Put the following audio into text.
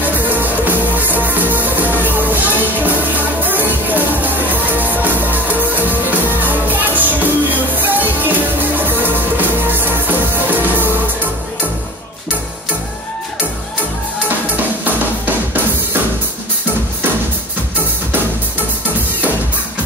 Heartbreaker, heartbreaker. I got you, you're faking.